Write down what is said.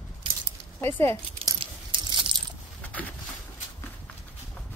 হৈছে।